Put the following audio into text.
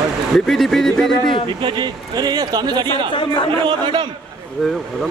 DP DP DP DP. Deepika ji, अरे ये सामने खड़ी है ना। अरे वो मैडम। अरे।